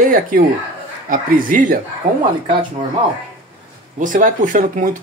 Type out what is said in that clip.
Aqui a presilha com um alicate normal. Você vai puxando com muito